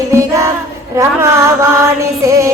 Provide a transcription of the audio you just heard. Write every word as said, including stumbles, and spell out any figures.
Ramavani.